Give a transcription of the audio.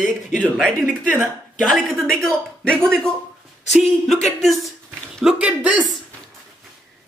ये जो राइटिंग लिखते हैं ना, क्या लिखते हैं, देखो देखो देखो, see, look at this, look at this.